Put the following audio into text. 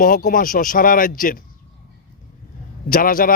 মহকুমা সহ সারা রাজ্যের যারা যারা।